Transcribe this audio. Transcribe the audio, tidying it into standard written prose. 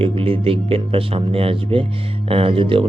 ভিডিওগুলি দেখবেন বা সামনে আসবে। যদি।